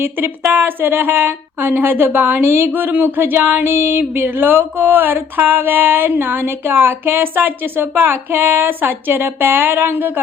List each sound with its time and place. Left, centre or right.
0.0 s a woman's voice: right